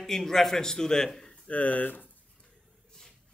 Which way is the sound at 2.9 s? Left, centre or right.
Centre.